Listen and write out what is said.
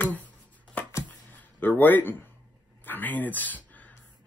They're waiting. I mean, it's,